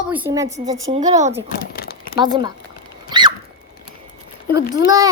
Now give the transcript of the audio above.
보시면 진짜 징그러워질 거예요. 마지막. 이거 누나의.